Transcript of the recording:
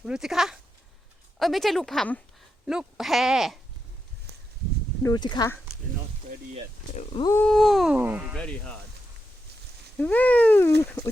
ดูสิคะ เอ้ยไม่ใช่ลูกผำลูกแพรดูสิคะ They're not ready yet. วู้ They're very hard. วู้。